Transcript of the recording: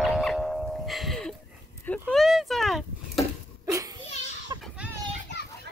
What is that?